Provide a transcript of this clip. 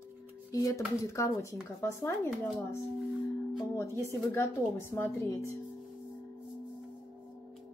И это будет коротенькое послание для вас. Вот, если вы готовы смотреть.